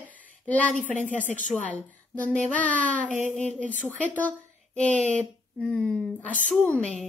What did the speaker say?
la diferencia sexual, donde va el sujeto asume.